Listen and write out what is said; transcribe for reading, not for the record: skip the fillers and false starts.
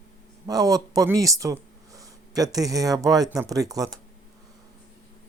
А от по місту 5 ГБ, наприклад.